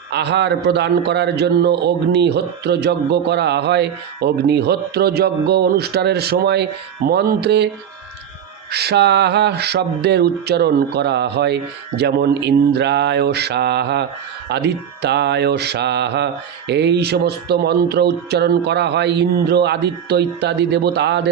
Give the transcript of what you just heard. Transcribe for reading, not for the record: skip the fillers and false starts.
আহার প্রদান করার জন্য অগ্নিহোত্র যজ্ঞ করা হয়। অগ্নিহোত্র যজ্ঞ অনুষ্ঠানের সময় মন্ত্রে সাহা শব্দের উচ্চারণ করা হয়, যেমন ইন্দ্রায় সাহা, আদিত্যায় সাহা। এই সমস্ত মন্ত্র উচ্চারণ করা হয় ইন্দ্র, আদিত্য ইত্যাদি দেবতাদের।